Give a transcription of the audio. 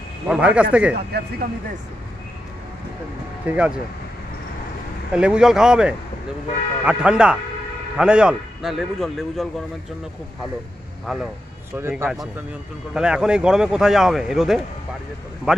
আমার ভাইয়ের কাছ থেকে? ক্যাপসিকাম নিতে এসেছি। ঠিক আছে, লেবু জল খাওয়াবে? লেবু জল। আর ঠান্ডা ঠান্ডা জল? না, লেবু জল, লেবু জল গরমের জন্য খুব ভালো। ভালো, শরীরের তাপমাত্রা নিয়ন্ত্রণ করবে। তাহলে এখন এই গরমে কোথায় যাওয়া হবে? এই রোদে? বাড়ি যেতে হবে। বাড়ি।